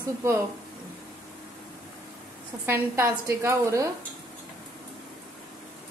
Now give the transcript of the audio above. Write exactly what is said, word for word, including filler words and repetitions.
Super. So ஃபென்டாஸ்டிக்காக ஒரு.